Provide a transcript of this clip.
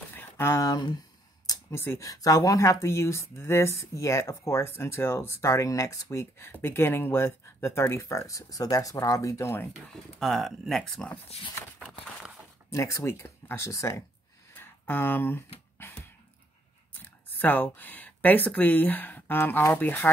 Let me see. So I won't have to use this yet, of course, until starting next week, beginning with the 31st. So that's what I'll be doing next month. Next week, I should say. So basically, I'll be